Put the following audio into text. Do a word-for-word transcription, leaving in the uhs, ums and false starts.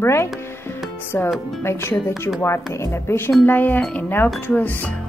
So make sure that you wipe the inhibition layer, innocuous.